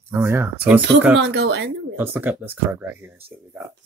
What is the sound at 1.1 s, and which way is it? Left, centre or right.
Speech, right.